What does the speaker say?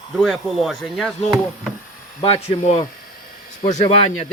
Друге положення. Знову бачимо споживання.